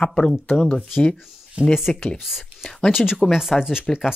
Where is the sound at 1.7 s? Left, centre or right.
Centre.